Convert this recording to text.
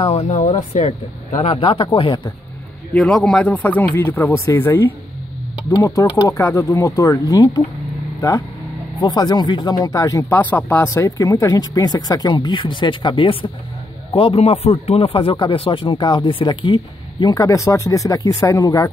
Na hora certa, tá? Na data correta. E logo mais eu vou fazer um vídeo pra vocês aí do motor colocado, do motor limpo, tá? Vou fazer um vídeo da montagem passo a passo aí, porque muita gente pensa que isso aqui é um bicho de sete cabeças. Cobra uma fortuna fazer o cabeçote de um carro desse daqui, e um cabeçote desse daqui sai no lugar.